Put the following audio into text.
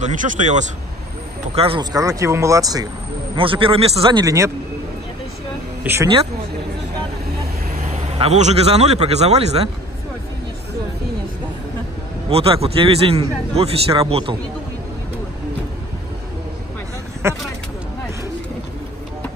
Ничего, что я вас покажу, скажу, какие вы молодцы. Мы уже первое место заняли, нет? Нет еще. Еще нет? А вы уже газанули, прогазовались, да? Все, финиш. Все, финиш. Вот так вот, я весь день в офисе работал. Иду, иду, иду.